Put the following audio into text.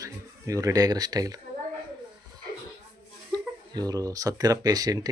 ಇವ್ರು ರೆಡಿ ಆಗಿರೋ ಸ್ಟೈಲ್. ಇವರು ಸತ್ತಿರೋ ಪೇಷಂಟ್.